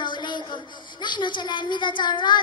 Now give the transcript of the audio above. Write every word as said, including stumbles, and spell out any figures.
إليكم. نحن تلامذة الرابع.